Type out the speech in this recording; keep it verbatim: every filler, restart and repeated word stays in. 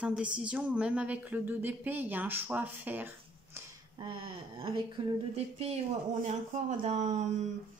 Indécision, même avec le deux d'épée, il y a un choix à faire. Euh, avec le deux d'épée, on est encore dans...